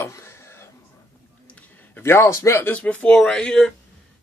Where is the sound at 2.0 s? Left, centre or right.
Left.